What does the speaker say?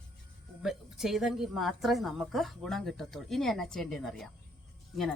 ചെയ്തെങ്കിൽ മാത്രമേ നമുക്ക് ഗുണം കിട്ടത്തുള്ളൂ. ഇനി എന്നാ ചെയ്യേണ്ടതെന്നറിയാം. ഇങ്ങനെ.